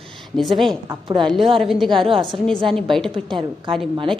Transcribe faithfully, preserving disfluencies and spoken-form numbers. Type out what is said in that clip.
నిజమే, అప్పుడు అల్లు అరవింద్ గారు అసలు నిజాన్ని బయట పెట్టారు. కానీ మనకి